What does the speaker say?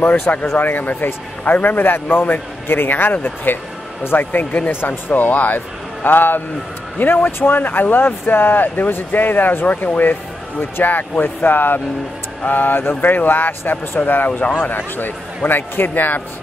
Motorcycles riding on my face. I remember that moment getting out of the pit. It was like, thank goodness I'm still alive. You know which one I loved? There was a day that I was working with Jack with the very last episode that I was on, actually, when I kidnapped.